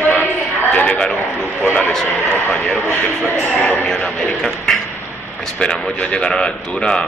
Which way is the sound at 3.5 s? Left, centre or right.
Left.